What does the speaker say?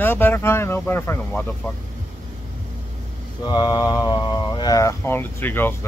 No butterfly, no butterfly, no motherfucker. So yeah, only three girls.